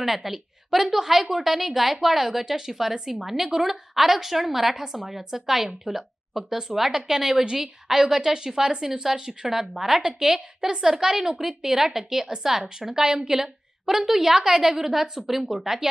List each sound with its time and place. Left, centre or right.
0.0 s a woman's voice: centre